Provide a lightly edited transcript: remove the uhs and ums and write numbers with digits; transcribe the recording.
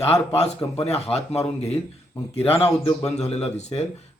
4-5 कंपन्या हात मारून घेईल, मग किराणा उद्योग बंद झालेला दिसेल.